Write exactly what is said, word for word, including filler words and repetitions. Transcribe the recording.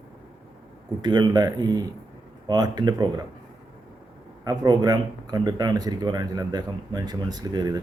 കുട്ടികളുടെ ഈ പാട്ടിന്റെ പ്രോഗ്രാം, ആ പ്രോഗ്രാം കണ്ടിട്ടാണ് ശരിക്കും പറയുകയാണെന്ന് വെച്ചാൽ അദ്ദേഹം മനുഷ്യ മനസ്സിൽ കയറിയത്.